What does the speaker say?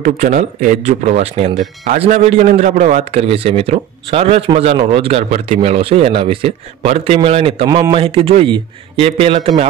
YouTube channel એજ્યુ પ્રવાસની અંદર આજના વિડીયોની અંદર આપણે વાત કરવી છે મિત્રો, સરસ મજાનો રોજગાર ભરતી મેળો છે એના વિશે. ભરતી મેળાની તમામ માહિતી જોઈએ એ પહેલાં તમે